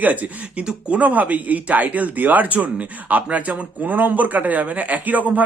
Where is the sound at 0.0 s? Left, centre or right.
Right.